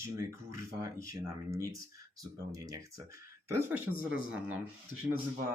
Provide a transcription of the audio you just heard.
Siedzimy, kurwa, i się nam nic zupełnie nie chce. To jest właśnie zaraz za mną. To się nazywa.